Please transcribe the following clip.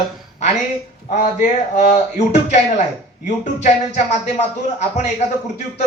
आणि जे YouTube channel आहे, यूट्यूब चॅनलच्या माध्यमातून आपण एखादं कृतीयुक्त.